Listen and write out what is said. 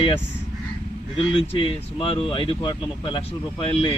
నిధుల నుంచి సుమారు 5,30,00,000 రూపాయల్ని.